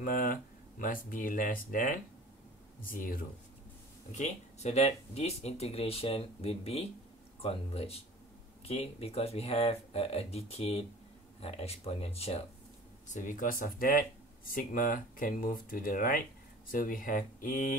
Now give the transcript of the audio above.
Sigma must be less than 0. Okay, so that this integration will be converged. Okay, because we have a decayed exponential. So because of that, sigma can move to the right. So we have A.